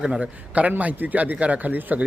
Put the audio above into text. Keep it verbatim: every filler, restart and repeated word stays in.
लागणार आहे, कारण माहितीच्या अधिकाराखाली सगळी.